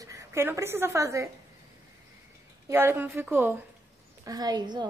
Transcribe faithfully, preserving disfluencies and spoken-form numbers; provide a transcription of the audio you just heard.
Porque não precisa fazer. E olha como ficou a raiz, ó.